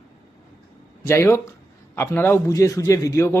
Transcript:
যাই হোক, আপনারাও বুঝে সুঝে ভিডিও।